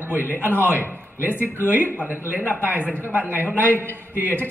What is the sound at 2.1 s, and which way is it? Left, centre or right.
A man's voice, right.